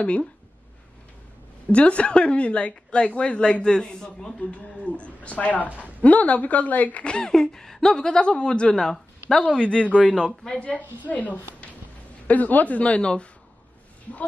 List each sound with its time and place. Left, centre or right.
1.7 s a woman's voice: left; by 4.3 s centre
4.4 s speech: left
5.7 s a woman's voice: right
6.0 s speech: left
7.2 s speech: centre
8.2 s a woman's voice: left
8.7 s speech: centre
9.4 s a woman's voice: left; by 10.6 s centre
11.1 s speech: left